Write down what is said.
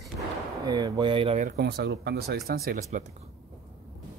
Voy a ir a ver cómo está agrupando esa distancia y les platico.